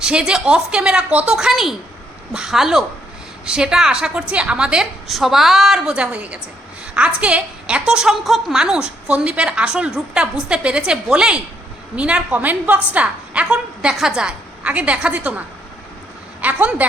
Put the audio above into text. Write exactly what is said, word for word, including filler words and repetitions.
সে যে of camera কতখানি ভালো সেটা আশা করছি আমাদের সবার বোঝা হয়ে গেছে। আজকে এত সংখ্যক মানুষ ফন্দীপের আসল রূপটা বুঝতে পেরেছে বলেই মিনার কমেন্ট বক্সটা এখন দেখা যায়, আগে দেখা যেত না, এখন।